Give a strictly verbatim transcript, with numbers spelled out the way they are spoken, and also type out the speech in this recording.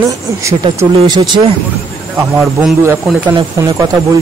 সেটা চলে এসেছে। আমার বন্ধু এখন এখানে ফোনে কথা বল।